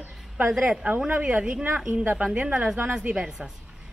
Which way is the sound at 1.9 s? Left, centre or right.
Right.